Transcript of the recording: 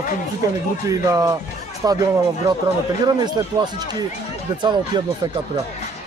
Подготвителни групи на стадиона в град Троян да тренираме и след това всички деца да отидат в ФК Троян.